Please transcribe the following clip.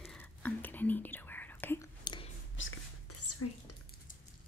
I'm gonna need you to wear it, okay? I'm just gonna put this right.